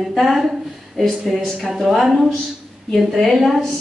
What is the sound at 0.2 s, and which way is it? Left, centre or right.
Speech, centre.